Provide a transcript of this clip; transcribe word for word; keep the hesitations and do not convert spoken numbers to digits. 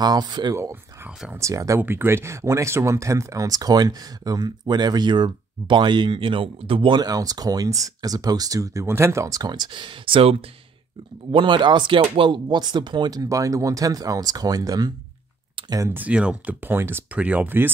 Half, uh, half ounce, yeah, that would be great. One extra one tenth ounce coin um, whenever you're buying, you know, the one ounce coins as opposed to the one tenth ounce coins. So one might ask, yeah, well, what's the point in buying the one tenth ounce coin then? And, you know, the point is pretty obvious.